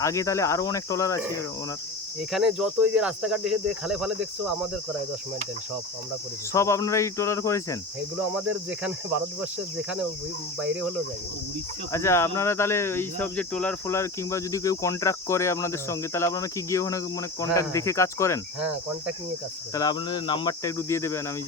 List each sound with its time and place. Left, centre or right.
0.0 s speech: centre
2.3 s cricket: centre
6.5 s speech: centre
8.4 s cricket: centre
11.9 s speech: centre
19.7 s speech: centre